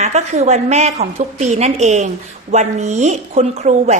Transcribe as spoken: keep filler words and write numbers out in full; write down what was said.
ก็คือวันแม่ของทุกปีนั่นเอง วันนี้คุณครูแหว